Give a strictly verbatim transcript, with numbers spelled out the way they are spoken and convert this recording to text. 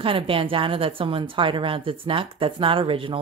kind of bandana that someone tied around its neck. That's not original.